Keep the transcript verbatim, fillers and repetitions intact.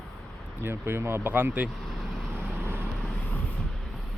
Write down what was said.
Yan po yung mga bakante.